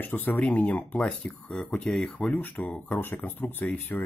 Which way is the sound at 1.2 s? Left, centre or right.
Centre.